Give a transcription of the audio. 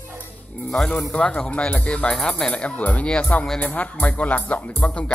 Nói luôn các bác là hôm nay là cái bài hát này là em vừa mới nghe xong, em hát may có lạc giọng thì các bác thông cảm.